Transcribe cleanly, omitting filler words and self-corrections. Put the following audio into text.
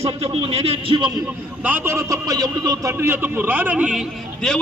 సత్యము, నేనే జీవము, నా ద్వారా తప్ప ఎవడునూ తండ్రి యొద్దకు రాడని దేవుని.